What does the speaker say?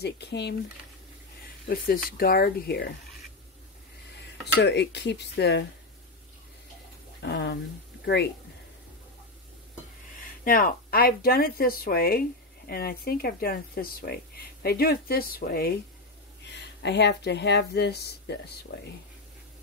It came with this guard here, so it keeps the grate. Now, I've done it this way, and I think I've done it this way. If I do it this way, I have to have this this way.